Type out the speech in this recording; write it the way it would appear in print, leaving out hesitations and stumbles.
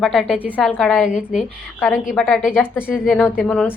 बटाट्याची साल काढायला घेतली, कारण की बटाटे जास्त शिजले नव्हते म्हणून.